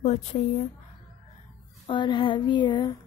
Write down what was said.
बहुत सही है और हैवी है।